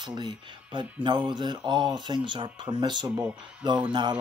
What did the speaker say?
But know that all things are permissible, though not